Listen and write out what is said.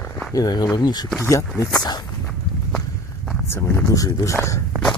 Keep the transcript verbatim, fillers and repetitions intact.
І найголовніше — п'ятниця. Це мене дуже і дуже.